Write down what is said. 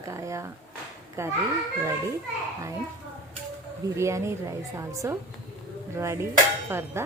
Kaya curry ready and biryani rice also ready for the.